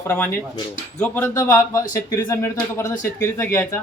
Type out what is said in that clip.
प्रमाणे जोपर्यंत शेतकरीचा मिळतोय तोपर्यंत शेतकरीचा घ्यायचा.